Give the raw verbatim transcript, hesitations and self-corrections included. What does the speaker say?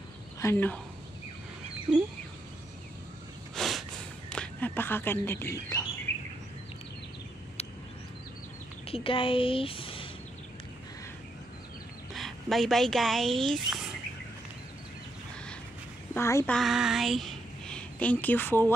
Ano? Hmm? Napakaganda dito. Okay guys. Bye-bye guys. Bye-bye. Thank you for watching.